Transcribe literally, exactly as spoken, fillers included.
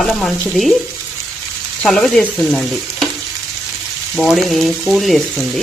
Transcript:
చాలా మంచిది, చలవ చేస్తుందండి, బాడీని కూల్ చేస్తుంది.